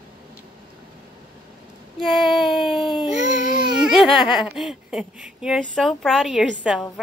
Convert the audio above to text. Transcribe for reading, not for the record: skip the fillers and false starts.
Yay! You're so proud of yourself.